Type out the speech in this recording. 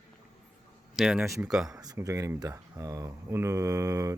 네, 안녕하십니까. 송정현입니다. 오늘.